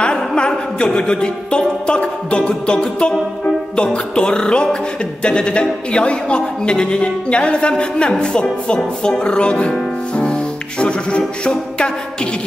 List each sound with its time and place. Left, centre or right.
0.4 s music: centre
3.7 s a man's voice: centre